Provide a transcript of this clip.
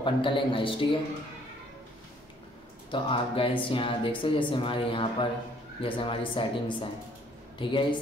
Open कर लेंगे guys, ठीक है। तो आप गाइस यहाँ देख सकते हो जैसे हमारे यहाँ पर जैसे हमारी सेटिंग्स हैं, ठीक है।